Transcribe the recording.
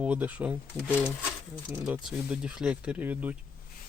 Що до дефлекторів ідуть.